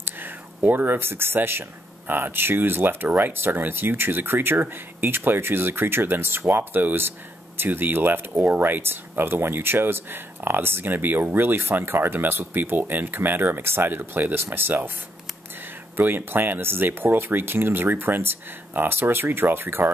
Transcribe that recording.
Order of Succession. Choose left or right, starting with you, choose a creature. Each player chooses a creature, then swap those to the left or right of the one you chose. This is going to be a really fun card to mess with people in Commander. I'm excited to play this myself. Brilliant Plan. This is a Portal 3 Kingdoms reprint sorcery. Draw 3 cards.